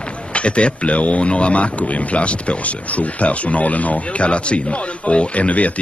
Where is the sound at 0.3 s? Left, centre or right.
Left.